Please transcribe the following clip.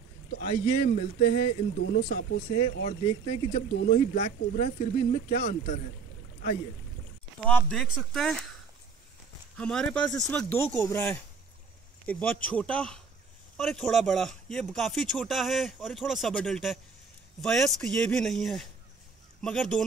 तो आइए मिलते हैं इन दोनों सांपों से और देखते हैं कि जब दोनों ही ब्लैक कोबरा है फिर भी इनमें क्या अंतर है। आइए। तो आप देख सकते हैं हमारे पास इस वक्त दो कोबरा है, एक बहुत छोटा और एक थोड़ा बड़ा। ये काफ़ी छोटा है और ये थोड़ा सब एडल्ट है, वयस्क ये भी नहीं है, मगर दोनों।